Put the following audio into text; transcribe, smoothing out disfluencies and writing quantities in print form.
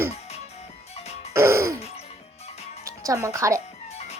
잠깐만, 가래.